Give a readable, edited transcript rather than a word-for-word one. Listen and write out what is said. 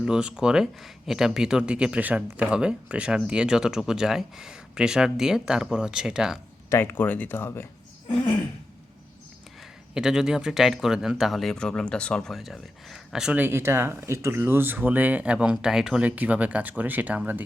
Loose করে এটা ভিতর দিকে প্রেশার দিতে হবে। প্রেশার দিয়ে যতটুকু যায় প্রেশার দিয়ে তারপর হচ্ছে এটা টাইট করে দিতে হবে। এটা যদি আপনি টাইট করে দেন তাহলে এই প্রবলেমটা সলভ হয়ে যাবে। আসলে এটা একটু লুজ হলে এবং টাইট হলে কিভাবে কাজ করে সেটা আমরা।